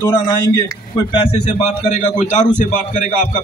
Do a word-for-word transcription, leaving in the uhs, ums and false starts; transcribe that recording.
दौरान आएंगे, कोई पैसे से बात करेगा, कोई दारू से बात करेगा, आपका।